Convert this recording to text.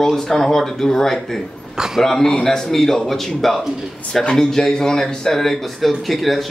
Bro, it's kind of hard to do the right thing. But I mean, that's me though. What you about? Got the new J's on every Saturday, but still kick it at